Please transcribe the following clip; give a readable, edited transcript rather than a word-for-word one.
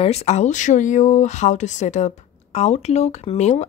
I will show you how to set up Outlook mail